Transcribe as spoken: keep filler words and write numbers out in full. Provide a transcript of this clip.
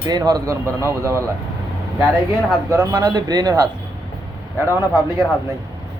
Brain হরজ গরম করে না বোঝা পারলা। গাড়ি গিয়ে হাত গরম মানে হলে ব্রেনের হাত, এটা কোনো পাবলিকের হাত নাই।